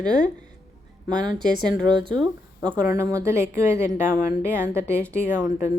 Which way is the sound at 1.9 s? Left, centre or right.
Centre.